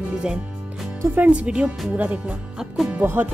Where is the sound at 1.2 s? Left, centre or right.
Centre.